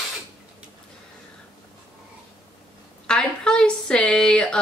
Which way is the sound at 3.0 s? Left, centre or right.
Centre.